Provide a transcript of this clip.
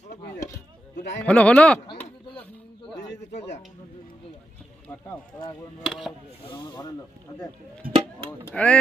হলো হলো। আরে।